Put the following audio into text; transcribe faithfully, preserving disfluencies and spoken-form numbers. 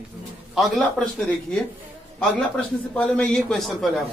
अगला प्रश्न देखिए, अगला प्रश्न से पहले मैं ये क्वेश्चन पहले आप।